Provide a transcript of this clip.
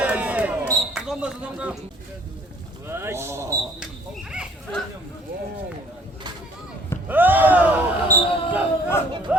죄송합니다, 죄송합니다.